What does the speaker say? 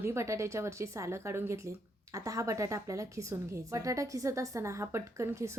दोन्ही बटाट्याच्या वरची सालं काढून घेतली. आता हा बटाटा आपल्याला खिसून घ्यायचा. बटाटा खिसत असताना हा पटकन खिसून.